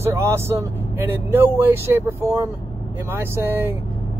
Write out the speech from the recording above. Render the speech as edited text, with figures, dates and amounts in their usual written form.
Are awesome, and in no way, shape, or form am I saying